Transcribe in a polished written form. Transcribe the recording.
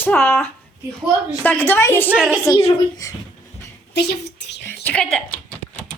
Тихо. Так, давай ще раз. Як її зробити. Та я в Чекайте.